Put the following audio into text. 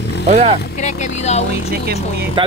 O sea, ¿Cree que vino a un chucho? Tal